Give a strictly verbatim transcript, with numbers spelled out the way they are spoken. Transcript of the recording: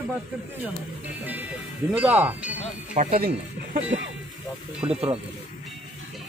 বিনোদা পাট্টা দিন না, খুলে তোলা।